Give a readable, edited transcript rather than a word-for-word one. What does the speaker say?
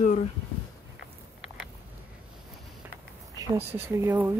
Сейчас, если я увижу.